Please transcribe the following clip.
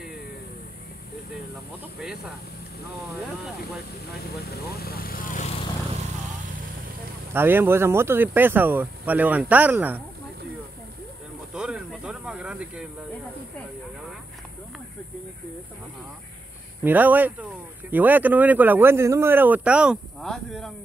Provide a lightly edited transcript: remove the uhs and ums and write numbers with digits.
La moto pesa, no es igual que la otra. Está bien, vos, esa moto sí pesa, vos, para levantarla. Sí, tío. El motor es más grande que la de allá, ¿ves? Más pequeña que esta. Ajá. Mira, güey. Y güey, que no viene con la Wendy, si no me hubiera botado. Ah, si hubieran.